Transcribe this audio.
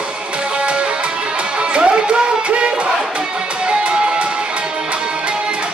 成功。